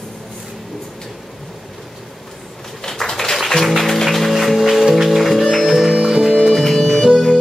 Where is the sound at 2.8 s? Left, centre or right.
Centre.